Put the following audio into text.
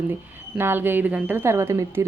4-5 గంటల తర్వాత మీరు తిరిగి.